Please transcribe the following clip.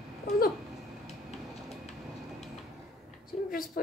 Oh, look. So you can just put.